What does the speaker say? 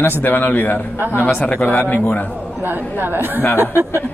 Se te van a olvidar, no vas a recordar ninguna. Nada. Nada.